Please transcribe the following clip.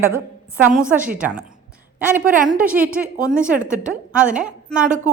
അത് സമൂസ ഷീറ്റാണ്. ഞാനിപ്പോൾ 2 ഷീറ്റ് ഒന്നിച്ചെടുത്തിട്ട് അതിനെ നടുക്ക്.